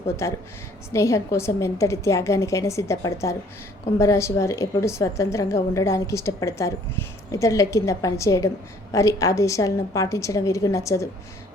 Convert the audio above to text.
పోతారు. స్నేహం కోసం ఎంతటి త్యాగానికైనా సిద్ధపడతారు. కుంభరాశి వారు ఎప్పుడూ స్వతంత్రంగా ఉండడానికి ఇష్టపడతారు. ఇతరుల కింద పనిచేయడం, వారి ఆదేశాలను పాటించడం వీరికి నచ్చదు.